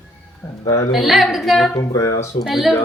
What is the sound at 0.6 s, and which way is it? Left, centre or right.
Speech, left.